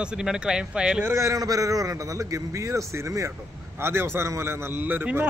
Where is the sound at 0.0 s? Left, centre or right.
Centre.